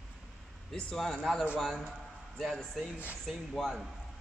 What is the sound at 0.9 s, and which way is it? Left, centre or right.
A man's voice, centre.